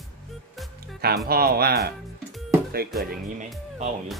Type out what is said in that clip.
ถามพ่อว่า เคยเกิดอย่างนี้ไหมพ่อผมอายุ